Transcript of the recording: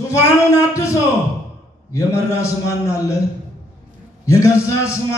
ዙፋኑን አድሶ የመራስ ማን አለ? የገዛስ?